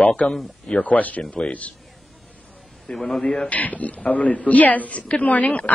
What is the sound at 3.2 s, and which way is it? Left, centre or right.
Speech, left.